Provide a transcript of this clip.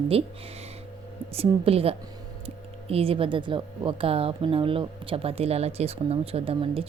సింపుల్గా ఈజీ పద్ధతిలో ఒక హాఫ్ అన్ అవర్లో చపాతీలు ఎలా చేసుకుందామో చూద్దామండి.